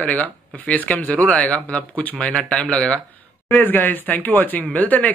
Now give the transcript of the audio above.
करेगा, face cam जरूर आएगा, मतलब कुछ महीना टाइम लगेगा। Anyways guys, thank you watching, मिलते हैं।